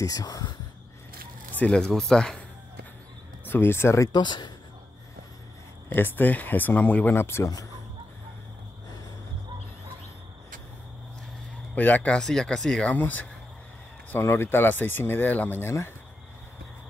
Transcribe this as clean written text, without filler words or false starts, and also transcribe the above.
Si les gusta subir cerritos, este es una muy buena opción. Pues ya casi llegamos. Son ahorita las 6:30 de la mañana.